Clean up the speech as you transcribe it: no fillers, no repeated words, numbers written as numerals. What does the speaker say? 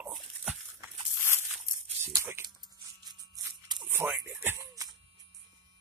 See if I can find it.